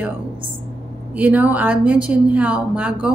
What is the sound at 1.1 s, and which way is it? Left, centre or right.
Speech, centre.